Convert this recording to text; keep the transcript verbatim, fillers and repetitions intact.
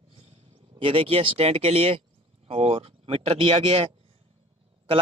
ये देखिए स्टैंड के लिए और मीटर दिया गया है।